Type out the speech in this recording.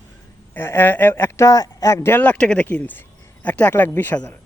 একটা 1-1.5 লাখ টাকা দিয়ে কিনছি, একটা 1,20,000।